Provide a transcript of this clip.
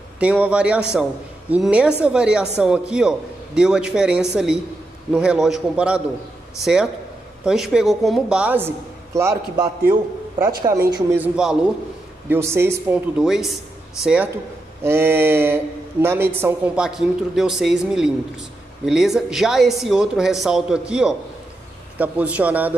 Tem uma variação. E nessa variação aqui, ó, deu a diferença ali no relógio comparador, certo? Então a gente pegou como base, claro que bateu praticamente o mesmo valor, deu 6,2, certo? Na medição com o paquímetro deu 6 milímetros, beleza? Já esse outro ressalto aqui, ó, que está posicionado